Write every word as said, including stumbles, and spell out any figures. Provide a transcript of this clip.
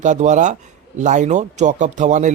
દ્વારા લાઈનો ચોકઅપ થવાને.